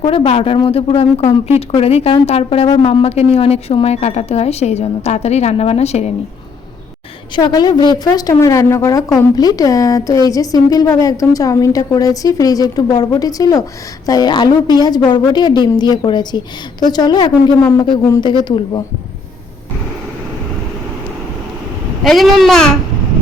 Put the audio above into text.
করে 12টার মধ্যে পুরো আমি কমপ্লিট করে দিই, কারণ তারপরে আবার মাম্মাকে নিয়ে অনেক সময় কাটাতে হয়, সেই জন্য তাড়াতাড়ি রান্নাবান্না সেরে নিই। সকালে ব্রেকফাস্ট আমার রান্না করা কমপ্লিট। তো এই যে সিম্পলভাবে একদম চাউমিনটা করেছি। ফ্রিজে একটু বরবটি ছিল, তাই আলু, পেঁয়াজ, বরবটি আর ডিম দিয়ে করেছি। তো চলো এখন গিয়ে মাম্মাকে ঘুম থেকে তুলবো। এই যে মাম্মা।